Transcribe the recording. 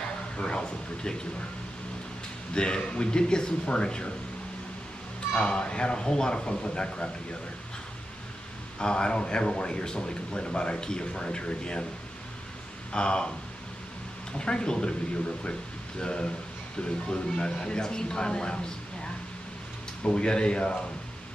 Her health in particular. That we did get some furniture. Had a whole lot of fun putting that crap together. I don't ever want to hear somebody complain about IKEA furniture again. I'll try and get a little bit of video real quick to include, and I've got some time lapse. Yeah. But we got a